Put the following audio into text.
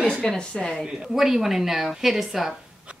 Just going to say, what do you want to know? Hit us up.